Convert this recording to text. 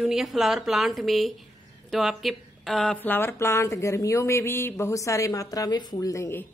Petunia flower plant में, तो आपके फ्लावर प्लांट गर्मियों में भी बहुत सारे मात्रा में फूल देंगे।